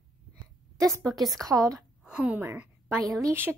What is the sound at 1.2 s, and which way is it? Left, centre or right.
A woman's voice, centre.